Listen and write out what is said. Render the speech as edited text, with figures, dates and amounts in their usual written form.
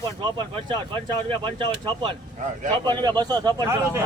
54, 55, 55 રૂપિયા, 55, 56, 56 રૂપિયા, 256.